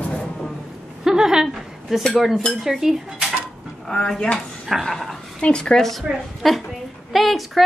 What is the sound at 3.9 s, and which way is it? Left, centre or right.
Speech, centre.